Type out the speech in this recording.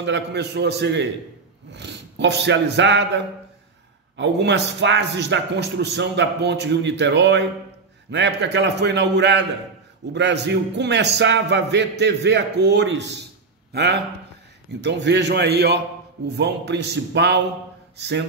Ela começou a ser oficializada, algumas fases da construção da ponte Rio-Niterói. Na época que ela foi inaugurada, o Brasil começava a ver TV a cores, tá? Então vejam aí, ó, o vão principal sendo